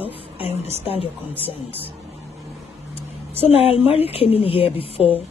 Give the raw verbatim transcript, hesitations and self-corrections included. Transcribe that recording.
I understand your concerns. So Naira Marley came in here before.